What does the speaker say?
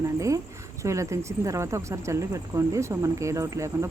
అండి. సో ఇలా తెంచిన తర్వాత ఒకసారి జల్లి పెట్టుకోండి. సో మనకి ఏ డౌట్ లేకుండా.